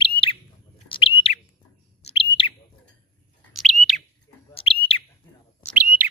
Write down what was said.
(no speech)